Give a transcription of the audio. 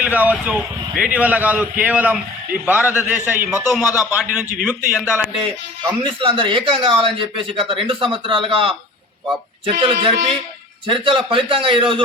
కావచ్చు, వేటి వల్ల కాదు. కేవలం ఈ భారతదేశ ఈ మతోన్మాద పార్టీ నుంచి విముక్తి చెందాలంటే కమ్యూనిస్టులందరూ ఏకం కావాలని చెప్పేసి గత 2 సంవత్సరాలుగా చర్చలు జరిపి చర్చల ఫలితంగా ఈరోజు.